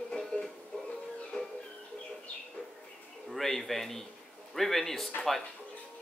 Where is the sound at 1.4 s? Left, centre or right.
Left.